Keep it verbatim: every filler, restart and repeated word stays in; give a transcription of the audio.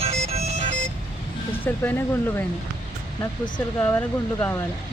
పుస్తలు పోయినాయి, గుండ్లు పోయినాయి. నాకు పుస్తలు కావాలి, గుండ్లు కావాలి.